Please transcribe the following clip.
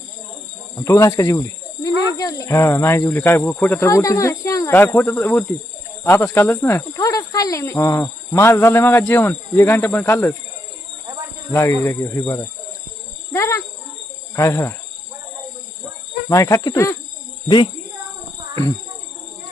आणि तू नाहीस का जेवली? मी नाही जेवले. हा, नाही जेवली. काय खोटं तर बोलतीस का? शेंगा. काय खोटं तर बोलतीस? आताच खाल्लंच ना. थोडंच खाल्लंय मी. हा, माझं झालंय मग जेवण, एक घंटा पण खाल्लंच. लागली लागली ही बरं आहे. धरा. काय झालं? नाही खा की तू दे.